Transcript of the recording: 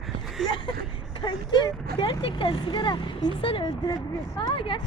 Ya kanki gerçekten sigara insanı öldürebilir. Aa gerçekten.